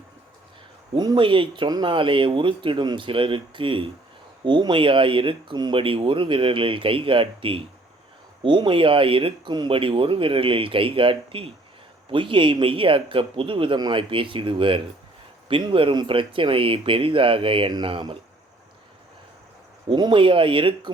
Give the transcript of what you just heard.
உண்மையை சொன்னாலே உறுத்திடும் சிலருக்கு ஊமையாயிருக்கும்படி ஒரு விரலில் கைகாட்டி, ஊமையாயிருக்கும்படி ஒரு விரலில் கைகாட்டி பொய்யை மெய்யாக்க புதுவிதமாய் பேசிடுவர், பின்வரும் பிரச்சனையை பெரிதாக எண்ணாமல். ஊமையாயிருக்கும்.